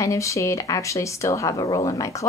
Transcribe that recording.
Kind of shade. I actually still have a roll in my collection.